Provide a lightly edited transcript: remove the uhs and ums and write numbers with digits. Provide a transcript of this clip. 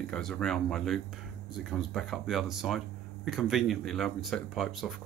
It goes around my loop as it comes back up the other side. We conveniently allowed me to take the pipes off.